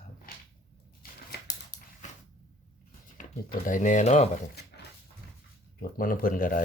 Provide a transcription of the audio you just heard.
มีตัวใดแน่เนาะบัดนี้ จดมานำเพิ่นก็ได้